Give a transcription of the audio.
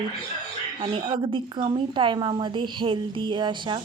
आणि अगदी कमी टायमामध्ये हेल्दी अशा.